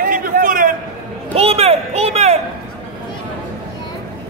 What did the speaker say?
Keep your foot in. Pull him in. Pull him in.